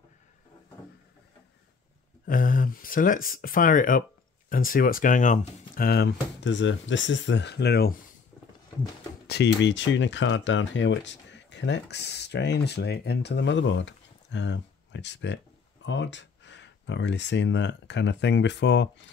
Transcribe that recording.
So let's fire it up and see what's going on. This is the little TV tuner card down here, which connects strangely into the motherboard, which is a bit odd. Not really seen that kind of thing before.